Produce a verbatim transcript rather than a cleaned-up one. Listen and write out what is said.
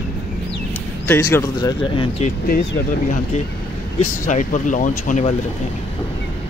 तेईस गर्डर यानी कि तेईस गर्डर भी यहाँ के इस साइड पर लॉन्च होने वाले रहते हैं।